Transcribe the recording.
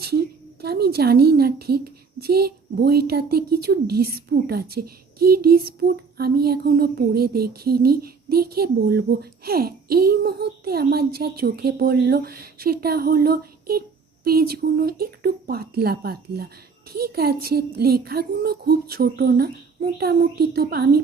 আমি জানি না ঠিক যে বইটাতে কিছু ডিসপুট আছে। কী ডিসপুট আমি এখনও পড়ে দেখিনি, দেখে বলবো। হ্যাঁ, এই মুহূর্তে আমার যা চোখে পড়লো সেটা হলো এর পেজগুলো একটু পাতলা পাতলা। ঠিক আছে, লেখাগুলো খুব ছোটো না, মোটামুটি তো আমি।